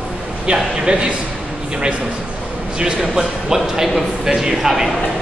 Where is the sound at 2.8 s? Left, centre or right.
Centre.